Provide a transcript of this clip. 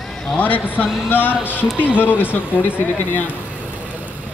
और एक शानदार शूटिंग जरूर इस वक्त थोड़ी सी, लेकिन यहाँ।